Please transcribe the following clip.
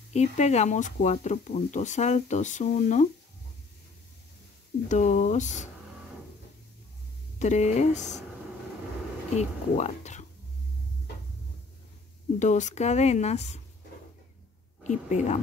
Y pegamos 4 puntos altos. 1, 2, 3 y 4. 2 cadenas y pegamos.